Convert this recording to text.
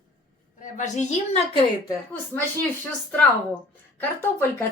Треба ж і їм накрити таку смачнющу страву. Картопелька.